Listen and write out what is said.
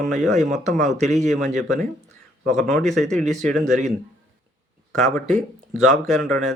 ఉన్నాయో అవి మొత్తం మాకు తెలియజేయమని చెప్పని ఒక నోటీస్ అయితే రిలీజ్ చేయడం జరిగింది. కాబట్టి జాబ్ క్యాలెండర్ అనేది.